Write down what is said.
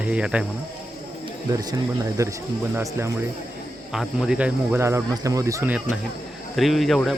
आहे या टायमाला. दर्शन बंद आहे. दर्शन बंद असल्यामुळे आतमध्ये काही मोबाईल अलाउड नसल्यामुळे दिसून येत नाहीत. तरी जेवढ्या.